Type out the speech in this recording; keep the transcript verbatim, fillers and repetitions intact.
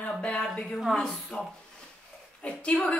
Vabbè, barbecue, un Ah. misto. È tipo che.